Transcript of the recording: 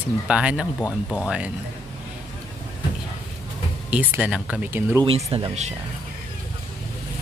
Simbahan ng Bonbon. Isla ng Camiguin. Ruins na lang siya.